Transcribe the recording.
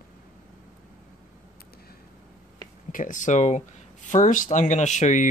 Okay, so first I'm going to show you